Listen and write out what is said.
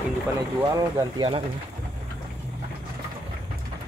Indukannya jual, ganti anaknya.